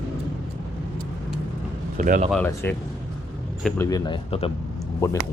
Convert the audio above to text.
เสร็จแล้วเราก็อะไรเช็ค เช็คบริเวณไหนตั้งแต่บริเวณของ